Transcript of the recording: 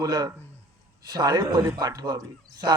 मुलं शाळेमध्ये पाठवावी.